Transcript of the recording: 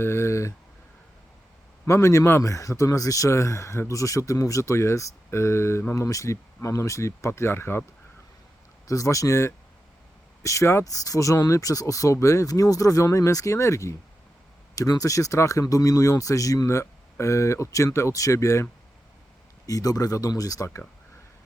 Mamy, nie mamy. Natomiast jeszcze dużo się o tym mówi, że to jest. Mam na myśli patriarchat. To jest właśnie świat stworzony przez osoby w nieuzdrowionej męskiej energii. Kierujące się strachem, dominujące, zimne, odcięte od siebie. I dobra wiadomość jest taka.